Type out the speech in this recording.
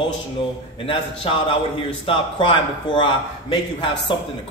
Emotional, and as a child I would hear, stop crying before I make you have something to